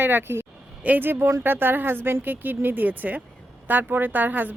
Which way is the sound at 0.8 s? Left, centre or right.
Right.